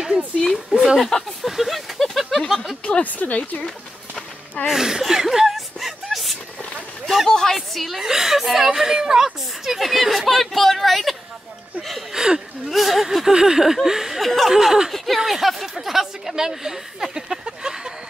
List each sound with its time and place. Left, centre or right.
0.4 s a woman's voice: centre
1.4 s speech: centre
3.0 s speech: left
3.6 s a sound: left
4.6 s a woman's voice: centre
5.0 s chuckle: centre
7.2 s a woman's voice: centre
7.5 s speech: centre
8.0 s a woman's voice: centre
9.8 s speech: centre
12.1 s a sound: centre
12.6 s a woman's voice: centre
14.2 s speech: centre
14.5 s a woman's voice: centre